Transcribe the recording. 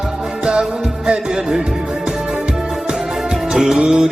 아름다운 해변을.